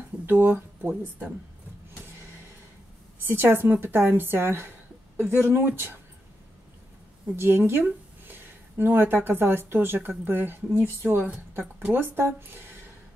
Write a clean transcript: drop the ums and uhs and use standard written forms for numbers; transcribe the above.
До поезда. Сейчас мы пытаемся вернуть деньги, но это оказалось тоже как бы не все так просто.